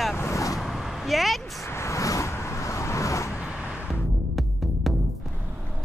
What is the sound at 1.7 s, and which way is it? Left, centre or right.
Vehicle, left.